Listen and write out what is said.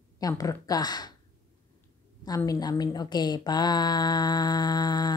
yang berkah. Amin amin. Oke, bye.